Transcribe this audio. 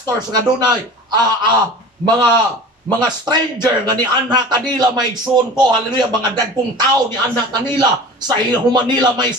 Nga dunay mga stranger nga nianha kanila, maigsoon ko, hallelujah, mga dagkong tao nianha kanila sa human nila may.